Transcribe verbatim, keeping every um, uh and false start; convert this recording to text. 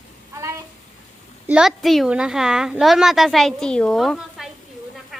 อะไร รถจิ๋วนะคะ รถมอเตอร์ไซค์จิ๋ว รถมอเตอร์ไซค์จิ๋วนะคะ